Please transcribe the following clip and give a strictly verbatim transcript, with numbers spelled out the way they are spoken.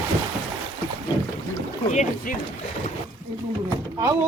આવો.